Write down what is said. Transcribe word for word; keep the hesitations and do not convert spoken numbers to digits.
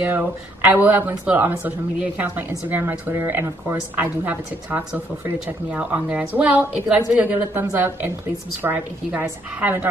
I will have links below on my social media accounts, my Instagram, my Twitter, and of course I do have a TikTok, so feel free to check me out on there as well. If you like this video, give it a thumbs up and please subscribe if you guys haven't.